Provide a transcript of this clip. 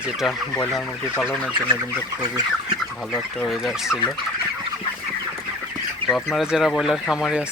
যেটা ব্রয়লার মুরগি পালনের জন্য কিন্তু খুবই ভালো একটা ওয়েদার ছিল। তো আপনারা যারা ব্রয়লার খামারি।